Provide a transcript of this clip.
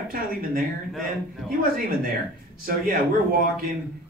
Reptile even there then? No. He wasn't even there. So yeah, we're walking.